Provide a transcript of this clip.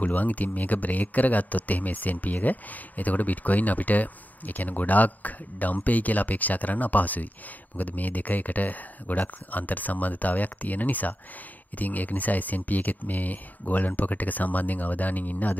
පුළුවන්. ඉතින් මේක බ්‍රේක් කරගත්තොත් එහෙම S&P එක, එතකොට බිට්කොයින් අපිට ඒ කියන්නේ ගොඩාක් ඩම්ප් වෙයි කියලා අපේක්ෂා කරන්න අපහසුයි. මොකද මේ දෙක එකට ගොඩක් අන්තර් සම්බන්ධතාවයක් තියෙන නිසා. ඉතින් ඒක නිසා S&P එකෙත් මේ ගෝල්ඩන් පොකට් එක සම්බන්ධයෙන් අවධානයෙන් ඉන්න. අද.